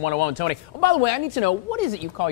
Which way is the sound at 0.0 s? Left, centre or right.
Left.